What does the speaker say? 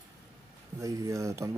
Đây thì toàn.